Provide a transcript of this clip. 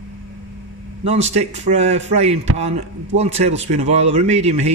Non-stick frying pan, 1 tablespoon of oil over a medium heat.